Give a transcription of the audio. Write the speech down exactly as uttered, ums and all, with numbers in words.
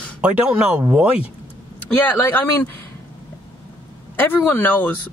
I don't know why. Yeah, like, I mean, everyone knows.